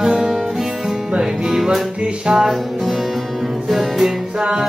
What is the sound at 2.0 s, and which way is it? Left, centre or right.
Music, centre.